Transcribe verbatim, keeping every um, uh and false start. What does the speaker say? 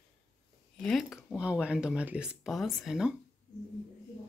ياك. وها هو عندهم هاد l'espace هنا.